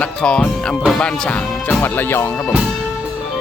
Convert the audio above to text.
รักท้อนอำเภอบ้านฉาง จังหวัดระยองครับผม